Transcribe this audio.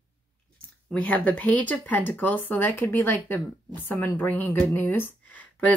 We have the Page of Pentacles, so that could be like someone bringing good news. But